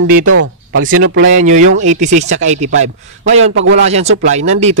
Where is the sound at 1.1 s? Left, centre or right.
Right.